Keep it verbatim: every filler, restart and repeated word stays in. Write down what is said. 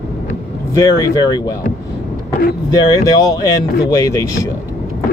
Very, very well. They're, they all end the way they should.